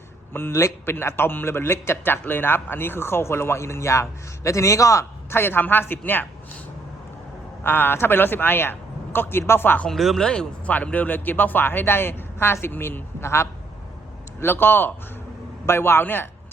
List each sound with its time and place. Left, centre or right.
0.3 s speech: left
5.3 s speech: left
7.6 s a man's voice: left
9.9 s speech: centre
10.7 s speech: left